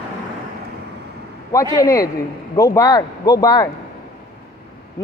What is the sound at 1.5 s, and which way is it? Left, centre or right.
Speech, centre.